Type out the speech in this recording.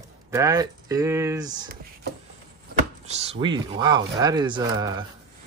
That is sweet. Wow, that is.